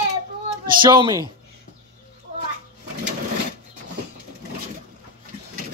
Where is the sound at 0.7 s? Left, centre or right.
Centre.